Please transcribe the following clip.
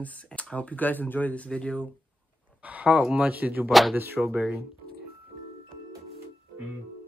I hope you guys enjoy this video. How much did you buy this strawberry?